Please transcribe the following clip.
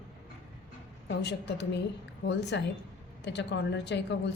पाहू शकता तुम्ही, होल्स आहेत. त्याच्या कॉर्नरच्या एका होल्स.